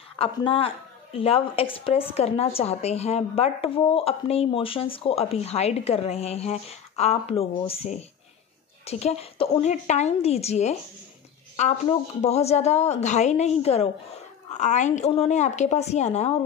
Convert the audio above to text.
अपना love express करना चाहते हैं, बट वो अपने इमोशंस को अभी हाइड कर रहे हैं आप लोगों से, ठीक है। तो उन्हें टाइम दीजिए, आप लोग बहुत ज़्यादा घाई नहीं करो, आएंगे, उन्होंने आपके पास ही आना है और।